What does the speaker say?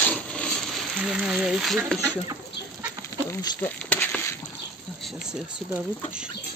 Наверное, я их выпущу, потому что... Так, сейчас я их сюда выпущу.